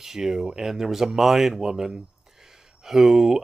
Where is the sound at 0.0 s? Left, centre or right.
Centre.